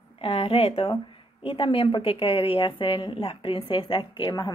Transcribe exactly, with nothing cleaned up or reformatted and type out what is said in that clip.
uh, reto y también porque quería hacer las princesas que más o